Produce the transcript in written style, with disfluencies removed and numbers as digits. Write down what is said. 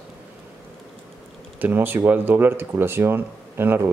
Tenemos igual doble articulación en la rodilla.